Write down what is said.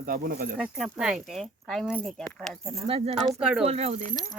दाबू नका जास्त. कसलं फळ आहे ते? काय म्हणले त्या फळाचं नाव? बस जरा अवकाडो. खोल राहू दे ना.